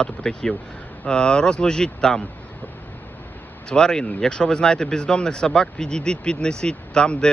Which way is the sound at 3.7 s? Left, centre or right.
Centre.